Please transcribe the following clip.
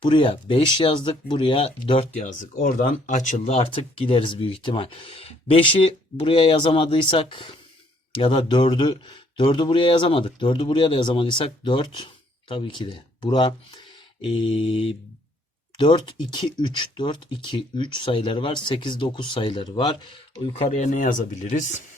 Buraya 5 yazdık. Buraya 4 yazdık. Oradan açıldı. Artık gideriz büyük ihtimal. 5'i buraya yazamadıysak ya da 4'ü buraya yazamadık. 4'ü buraya da yazamadıysak 4 tabii ki de. Bura 4, 2, 3, 4, 2, 3 sayıları var. 8, 9 sayıları var. Yukarıya ne yazabiliriz?